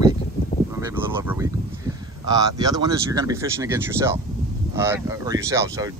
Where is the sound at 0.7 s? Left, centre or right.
Centre.